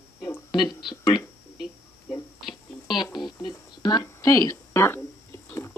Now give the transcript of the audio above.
Face.